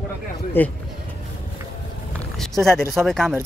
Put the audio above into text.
ए सो साथीहरू सबै कामहरू।